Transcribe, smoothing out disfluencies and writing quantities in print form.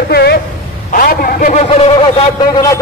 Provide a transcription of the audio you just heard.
आप इनके जैसे लोगों का साथ नहीं देना।